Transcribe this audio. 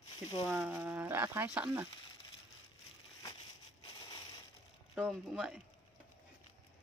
Thịt bò đã thái sẵn rồi. Tôm cũng vậy.